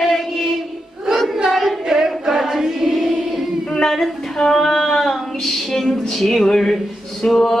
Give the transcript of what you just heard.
끝날 때까지 나는 당신 지울 수.